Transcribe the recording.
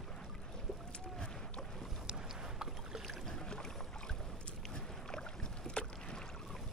(no speech)